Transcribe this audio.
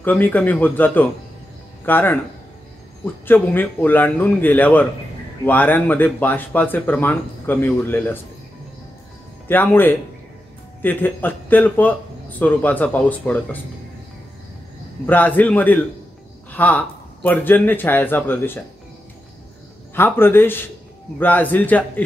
कमी कमी होत जातो, कारण उच्चभूमी ओलांडून गेल्यावर वाऱ्यांमध्ये बाष्पाचे प्रमाण कमी उरलेले असते, त्यामुळे तेथे अत्यल्प स्वरूपाचा पाऊस पडत असतो. ब्राझीलमधील हा पर्जन्य छायाचा प्रदेश आहे. हा प्रदेश ब्राझीलच्या.